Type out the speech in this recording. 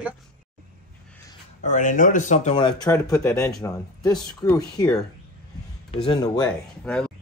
All right, I noticed something when I tried to put that engine on. This screw here is in the way. And I